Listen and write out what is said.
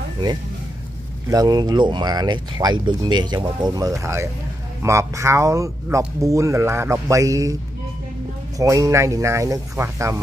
នេះដឹងលក់ម៉ានេះថ្លៃដូចមាសអញ្ចឹងបងប្អូនមើលហើយមួយផោន14ដុល្លារ13.99នឹងខ្វះតាម។